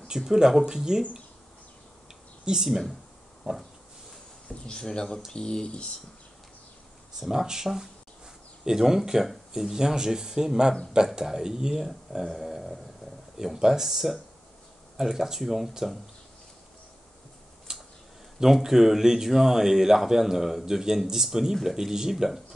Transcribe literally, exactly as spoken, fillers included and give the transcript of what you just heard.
Tu peux la replier ici même. Voilà. Je vais la replier ici. Ça marche. Et donc, eh bien, j'ai fait ma bataille. Euh, et on passe à la carte suivante. Donc, euh, les Duins et l'Arverne deviennent disponibles, éligibles.